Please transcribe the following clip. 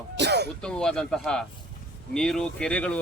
ಉತ್ತಮವಾದಂತಹ ನೀರು, ಕೆರೆಗಳು.